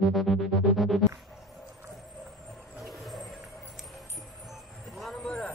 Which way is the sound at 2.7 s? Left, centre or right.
Centre.